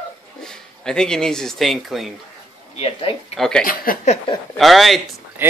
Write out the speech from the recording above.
I think he needs his tank cleaned. You think? Okay. All right.